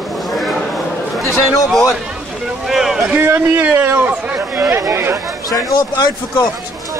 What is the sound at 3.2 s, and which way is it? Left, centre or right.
Speech, right.